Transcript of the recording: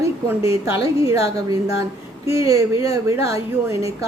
கொண்டே தலைகீழாக விழுந்தான். கீழே விழ விழ ஐயோ என்னை